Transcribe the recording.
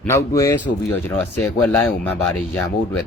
နောက်တွဲဆိုပြီးတော့ကျွန်တော်10ကွက် line ကို member တွေရန်ဖို့အတွက်။